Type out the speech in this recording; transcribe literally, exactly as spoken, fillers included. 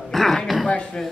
Kind of question.